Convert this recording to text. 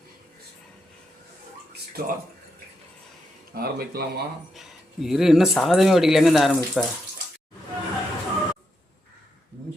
Start. ஆரம்பிக்கலாமா? இரு, இன்னும் சாதமே வடிக்கல, எங்கேருந்து ஆரம்பிப்ப?